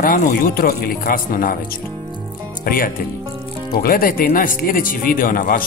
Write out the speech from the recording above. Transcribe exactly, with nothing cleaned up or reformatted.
Rano ujutro ili kasno navečer. Prijatelji, pogledajte i naš sljedeći video na vašem.